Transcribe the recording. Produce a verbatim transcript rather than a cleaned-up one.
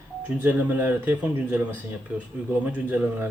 Güncellemeleri, telefon güncellemesini yapıyoruz. Uygulama güncellemelerini.